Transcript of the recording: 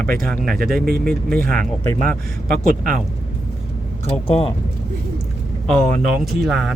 ไปทางไหนจะได้ไม่ห่างออกไปมาก ปรากฏอ้าว เขาก็ น้องที่ร้าน